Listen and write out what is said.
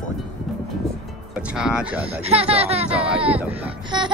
個 charger 就已經裝咗喺呢度啦。